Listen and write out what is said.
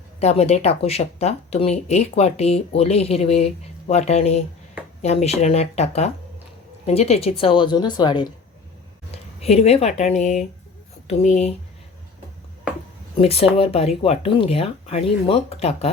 त्यामध्ये टाकू शकता. तुम्ही एक वाटी ओले हिरवे वाटाणे या मिश्रणात टाका, म्हणजे त्याची चव अजूनच वाढेल. हिरवे वाटाणे तुम्ही मिक्सरवर बारीक वाटून घ्या आणि मग टाका.